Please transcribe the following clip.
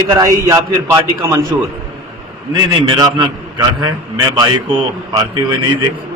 लेकर आई या फिर पार्टी का मंशूर? नहीं, मेरा अपना घर है, मैं भाई को हारते हुए नहीं देख।